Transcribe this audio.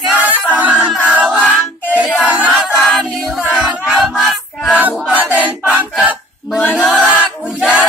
Pamantauang, Kecamatan Liukang Kalmas, Kabupaten Pangkep, menolak ujaran.